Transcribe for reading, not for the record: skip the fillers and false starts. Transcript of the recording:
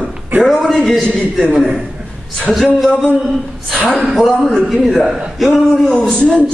여러분이 계시기 때문에 서정갑은 살 보람을 느낍니다. 여러분이 없으면.